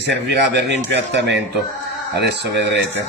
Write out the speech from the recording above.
Servirà per l'impiattamento, adesso vedrete.